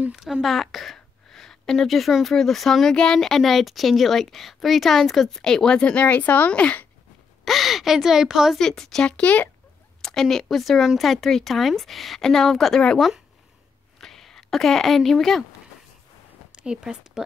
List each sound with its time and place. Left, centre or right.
0.1 s a sound: centre
2.2 s speech: centre; by 6.9 s left
7.4 s speech: centre
8.5 s speech: centre
9.1 s speech: left
10.0 s speech: centre
13.9 s a sound: centre
16.5 s a woman's voice: centre